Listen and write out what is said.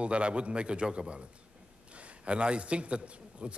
That I wouldn't make a joke about it. And I think that it's